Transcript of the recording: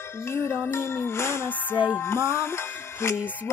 You don't hear me when I say, Mom, please.